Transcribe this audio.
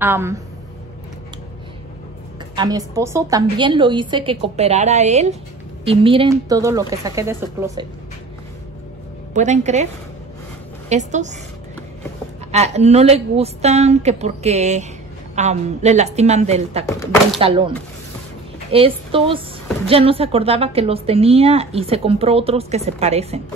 A mi esposo también lo hice que cooperara él. Y miren todo lo que saqué de su closet. ¿Pueden creer? Estos no le gustan que porque le lastiman del talón. Estos ya no se acordaba que los tenía y se compró otros que se parecen.